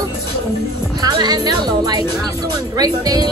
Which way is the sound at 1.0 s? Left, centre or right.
Centre.